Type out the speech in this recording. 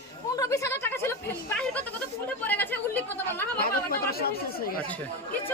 15-20 হাজার টাকা ছিল, বাহির করতে করতে পুন্ডে পড়ে গেছে, উল্লেখ করতে পারলাম না। আমার বাবাটা অসুখ হয়ে গেছে। আচ্ছা। কিছু।